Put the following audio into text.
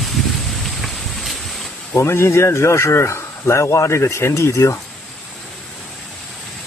我们今天主要是来挖这个田地丁。